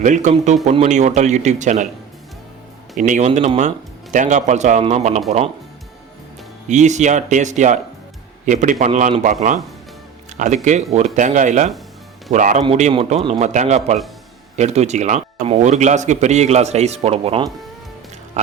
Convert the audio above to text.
Welcome to Ponmani hotel YouTube channel. இன்றைக்கி வந்து நம்ம தேங்காய் பால் சாதம் தான் பண்ண போகிறோம். ஈஸியாக டேஸ்டியாக எப்படி பண்ணலான்னு பார்க்கலாம். அதுக்கு ஒரு தேங்காயில் ஒரு அரை மூடியை மட்டும் நம்ம தேங்காய் பால் எடுத்து வச்சுக்கலாம். நம்ம ஒரு கிளாஸுக்கு பெரிய கிளாஸ் ரைஸ் போட போகிறோம்.